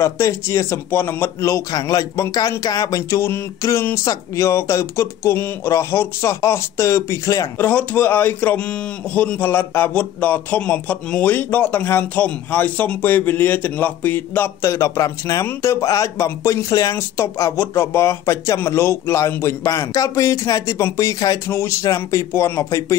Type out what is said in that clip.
ប្រទេសជាសម្ព័ន្ធមិត្តលោកខាងលិចបង្កើនការបញ្ជូនគ្រឿងសឹកយកទៅផ្គត់ផ្គង់រហូតខ្សោះអស់ស្ទើរពីឃ្លាំងរហូតធ្វើឲ្យក្រុមហ៊ុនផលិតអាវុធដ៏ធំបំផុតមួយដកដង្ហើមធំហើយសុំពេលវេលាចន្លោះពី10ទៅ15ឆ្នាំទើបអាចបំពេញឃ្លាំងស្តុបអាវុធរបស់បច្ចិមលោកឡើងវិញបាន។ កាលពីថ្ងៃទី7ខែធ្នូឆ្នាំ2022។